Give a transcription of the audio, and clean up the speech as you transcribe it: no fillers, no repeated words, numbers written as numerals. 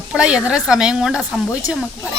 എത്ര സമയം കൊണ്ടാണ് സംഭവിച്ചത് നമുക്ക് പറയാം.